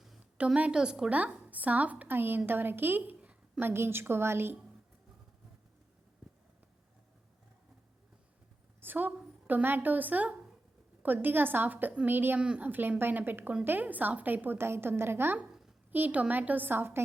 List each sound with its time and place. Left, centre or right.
0.3 s a woman's voice: centre
3.2 s a sound: centre
3.6 s a woman's voice: right
8.8 s a sound: right
9.5 s a woman's voice: right
12.4 s a woman's voice: centre